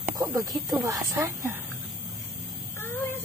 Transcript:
Kok begitu bahasanya? Kau yang